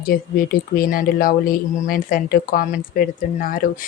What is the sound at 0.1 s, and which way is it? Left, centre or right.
Speech, left.